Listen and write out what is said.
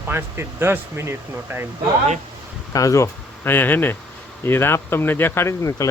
5થી 10 મિનિટનો ટાઈમ થયો છે. કાં જો અહીંયા હે ને એ રાપ તમને દેખાડી હતી ને.